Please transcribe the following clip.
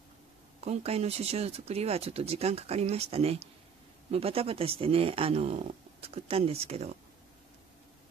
今回の首相作りはちょっと時間かかりましたね。もうバタバタしてね、作ったんですけど。